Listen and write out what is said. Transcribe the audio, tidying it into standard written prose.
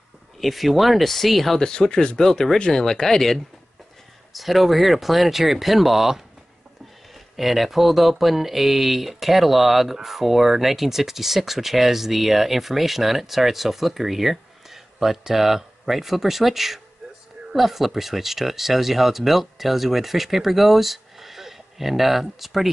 If you wanted to see how the switch was built originally like I did, let's head over here to Planetary Pinball. And I pulled open a catalog for 1966, which has the information on it. Sorry it's so flickery here. But right flipper switch, left flipper switch. Tells you how it's built, tells you where the fish paper goes, and it's pretty.